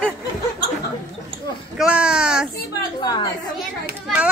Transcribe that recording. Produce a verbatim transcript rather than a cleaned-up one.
Класс! Спасибо огромное за участие.